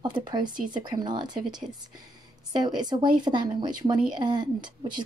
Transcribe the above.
of the proceeds of criminal activities. So it's a way for them in which money earned, which is